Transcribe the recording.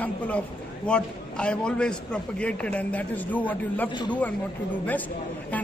Example of what I have always propagated, and that is do what you love to do and what you do best. And